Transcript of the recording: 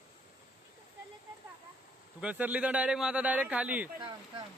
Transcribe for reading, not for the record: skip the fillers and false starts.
तू घसरली तर डायरेक्ट मग आता डायरेक्ट खाली.